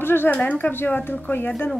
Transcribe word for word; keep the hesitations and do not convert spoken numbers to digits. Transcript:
Dobrze, że Lenka wzięła tylko jeden.